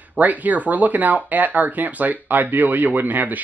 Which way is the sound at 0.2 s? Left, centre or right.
Right.